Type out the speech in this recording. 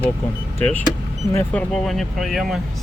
Боку теж не фарбовані проєми.